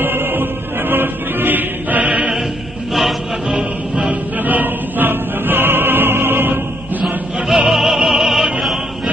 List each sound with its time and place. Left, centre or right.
0.0 s music: right
2.9 s music: centre
3.5 s music: centre
4.1 s choir: right
7.3 s opera: centre